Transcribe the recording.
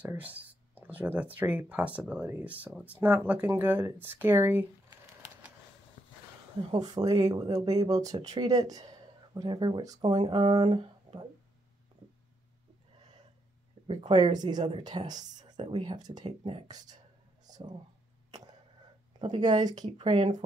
Those are the three possibilities. So it's not looking good. It's scary. And hopefully they'll be able to treat it, whatever what's going on, but it requires these other tests that we have to take next. So love you guys. Keep praying for.